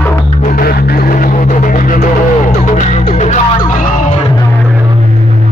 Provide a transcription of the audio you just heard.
তোকে বিড়ির মতো ফুঁকে দেবো।